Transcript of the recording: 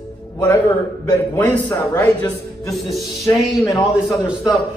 whatever vergüenza, right? Just this shame and all this other stuff.